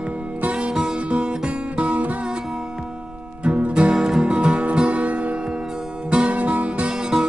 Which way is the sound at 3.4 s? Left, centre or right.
Right.